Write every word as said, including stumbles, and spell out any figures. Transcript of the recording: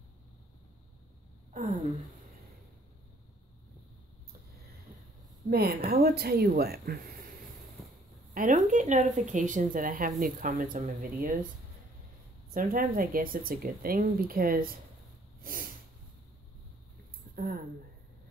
Um, man, I will tell you what. I don't get notifications that I have new comments on my videos. Sometimes I guess it's a good thing because, um,